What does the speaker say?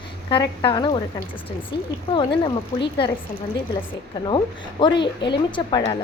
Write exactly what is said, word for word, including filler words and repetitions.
கரெக்டான ஒரு கன்சிஸ்டன்சி. இப்போ வந்து நம்ம புளி கரைசல் வந்து இதில் சேர்க்கணும். ஒரு எலுமிச்சப்பழ அளவு.